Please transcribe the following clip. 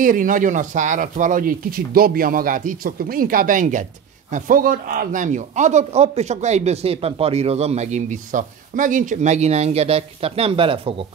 Éri nagyon a szárat valahogy, egy kicsit dobja magát, így szoktuk, inkább engedd. Mert fogod, az nem jó. Adod, hopp, és akkor egyből szépen parírozom, megint vissza. Megint engedek, tehát nem belefogok.